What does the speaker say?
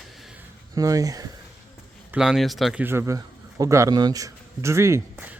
No i plan jest taki, żeby ogarnąć drzwi.